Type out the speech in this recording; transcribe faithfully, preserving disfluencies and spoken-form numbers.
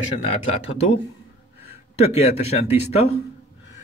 Teljesen átlátható, tökéletesen tiszta.